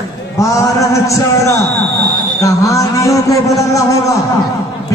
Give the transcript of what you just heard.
12-14, कहानियों को बदलना होगा।